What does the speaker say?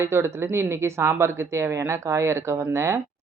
தோட்டத்துலேருந்து இன்றைக்கி சாம்பாருக்கு தேவையான காய் அறுக்க வந்தேன்.